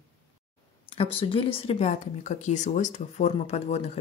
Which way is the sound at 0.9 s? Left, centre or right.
Left.